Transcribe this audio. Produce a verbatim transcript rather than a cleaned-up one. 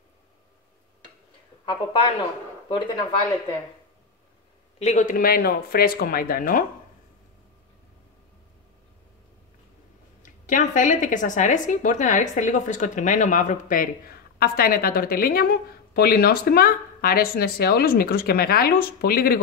Από πάνω μπορείτε να βάλετε λίγο τριμμένο φρέσκο μαϊντανό. Και αν θέλετε και σας αρέσει, μπορείτε να ρίξετε λίγο φρεσκοτριμμένο μαύρο πιπέρι. Αυτά είναι τα τορτελίνια μου, πολύ νόστιμα, αρέσουν σε όλους, μικρούς και μεγάλους, πολύ γρηγορα.